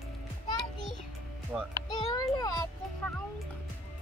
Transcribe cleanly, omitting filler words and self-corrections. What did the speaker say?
Daddy. What? Do you want to exercise?